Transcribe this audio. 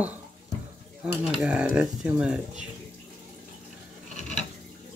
Oh my God, that's too much.